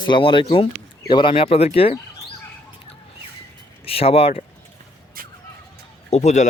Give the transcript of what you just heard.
আসসালামু আলাইকুম। এবার আমি আপনাদেরকে সাভার উপজেলা।